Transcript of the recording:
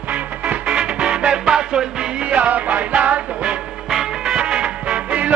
Me paso el día bailando.